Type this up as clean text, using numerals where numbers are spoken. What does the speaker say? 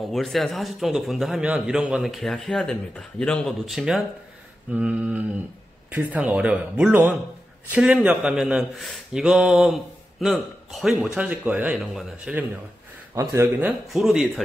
월세 한 40 정도 본다 하면 이런 거는 계약해야 됩니다. 이런 거 놓치면 비슷한 거 어려워요. 물론 신림역 가면은 이거는 거의 못 찾을 거예요. 이런 거는 신림역. 아무튼 여기는 구로 디지털.